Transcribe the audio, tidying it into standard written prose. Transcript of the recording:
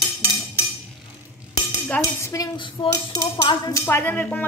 Guys, it's spinning so fast and Spider-Man.